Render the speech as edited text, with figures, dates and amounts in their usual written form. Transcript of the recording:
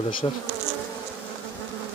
Arkadaşlar.